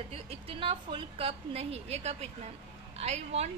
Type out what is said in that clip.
हूँ, इतना full cup नहीं, ये कप इतना है। I want.